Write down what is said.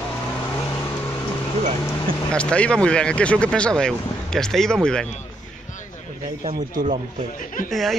Hasta aí va moi ben, é que eso é o que pensaba eu, que hasta aí va moi ben. Porque aí está moi tulón, pero. E aí.